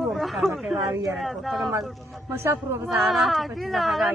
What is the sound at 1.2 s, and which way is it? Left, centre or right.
Speech, centre.